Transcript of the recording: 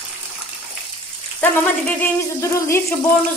Tamam hadi bebeğimizi durulayıp şu bornoz.